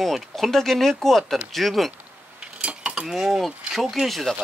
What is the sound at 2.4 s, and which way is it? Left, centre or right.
Cutlery, right.